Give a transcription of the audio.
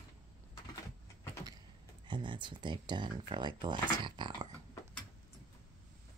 And that's what they've done for like the last half hour.